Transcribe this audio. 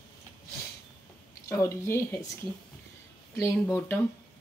और ये है इसकी प्लेन बॉटम।